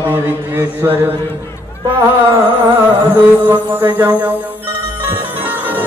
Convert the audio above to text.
Vighneshwar पादपङ्कजम्।